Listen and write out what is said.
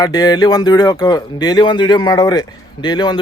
Daily ಒಂದು video, daily ಒಂದು video ಮಾಡವ್ರಿ, daily ಒಂದು.